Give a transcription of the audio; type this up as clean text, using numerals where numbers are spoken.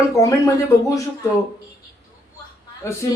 कॉमेंटमध्ये बघू शकतो.